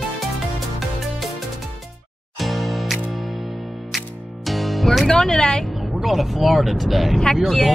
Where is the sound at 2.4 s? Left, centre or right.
Centre.